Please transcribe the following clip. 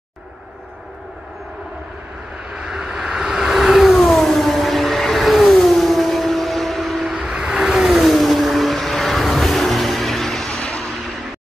(no speech)